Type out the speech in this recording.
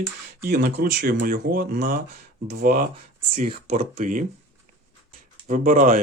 І накручуємо його на два цих порти. Вибираємо.